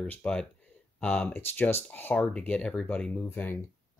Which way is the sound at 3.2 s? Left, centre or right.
Left.